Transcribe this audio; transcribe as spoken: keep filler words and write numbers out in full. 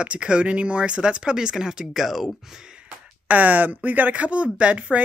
Up to code anymore, so that's probably just gonna have to go. Um, we've got a couple of bed frames.